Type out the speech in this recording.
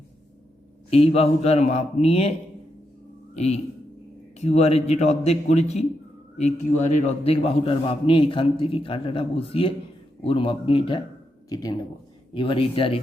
এই বাহুটার মাপ নিয়ে এই কিউআরের যেটা অর্ধেক করেছি, এই কিউআরের অর্ধেক বাহুটার মাপ নিয়ে এখান থেকে কাঁটাটা বসিয়ে ওর মাপ নিয়ে এটা কেটে নেব। এবার এটার।